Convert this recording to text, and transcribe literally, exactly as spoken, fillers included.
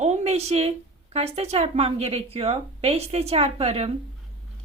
on beşi kaçta çarpmam gerekiyor? beş ile çarparım.